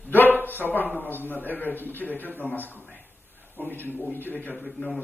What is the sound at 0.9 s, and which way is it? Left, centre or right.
Speech, left.